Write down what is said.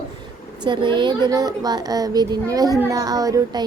ചെറിയ ഇതിൽ വിരിഞ്ഞ് വരുന്ന ആ ഒരു ടൈം.